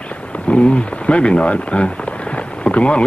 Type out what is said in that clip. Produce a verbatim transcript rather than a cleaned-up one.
Mm, maybe not. Uh, well, come on.